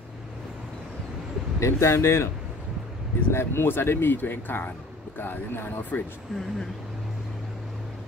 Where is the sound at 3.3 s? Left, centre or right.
Left.